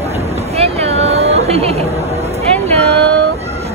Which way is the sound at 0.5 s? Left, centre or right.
Centre.